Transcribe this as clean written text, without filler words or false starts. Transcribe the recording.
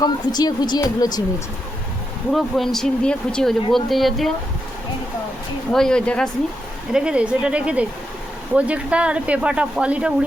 খুচিয়ে খুচিয়ে এগুলো ছিঁড়েছে, পুরো পেন্সিল দিয়ে খুচিয়ে হয়েছে বলতে যেতে। ওই ওই দেখাসনি, রেখে দে, সেটা রেখে দে। প্রজেক্টটা আর পেপারটা পলিটা উড়ে।